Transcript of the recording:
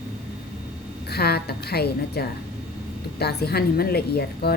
ข่าตะไคร้เนาะจ้ะ ตุ๊กตาสิหั่นให้มันละเอียดก่อ